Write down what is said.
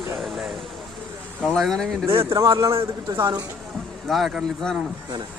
അല്ലേ? കള്ളായി. ഇത് എത്ര മാറിലാണ് ഇത് കിട്ടിയ സാധനം? ഇതാ കടലിത്തെ സാധനമാണ്. അങ്ങനെ.